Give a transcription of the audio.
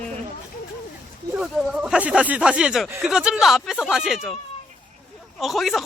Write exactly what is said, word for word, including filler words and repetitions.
다시 다시 다시 해줘. 그거 좀 더 앞에서 다시 해줘. 어, 거기서.